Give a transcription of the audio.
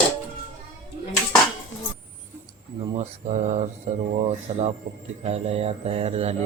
नमस्कार सर्व, चला पोपटी खायला या, तयार झाली.